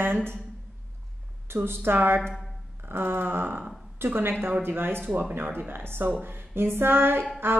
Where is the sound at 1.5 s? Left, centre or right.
Right.